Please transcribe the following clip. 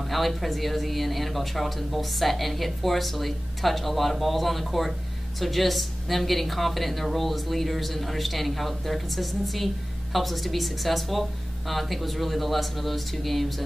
Allie Preziosi and Annabelle Charlton both set and hit for us, so they touch a lot of balls on the court. So just them getting confident in their role as leaders and understanding how their consistency helps us to be successful, I think was really the lesson of those two games.